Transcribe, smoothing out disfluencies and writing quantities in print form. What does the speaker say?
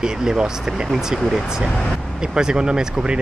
Le vostre insicurezze. E poi secondo me scoprire